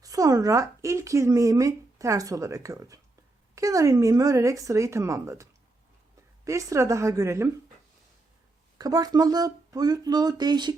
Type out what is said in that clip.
Sonra ilk ilmeğimi ters olarak ördüm. Kenar ilmeğimi örerek sırayı tamamladım. Bir sıra daha görelim. Kabartmalı, boyutlu, değişik.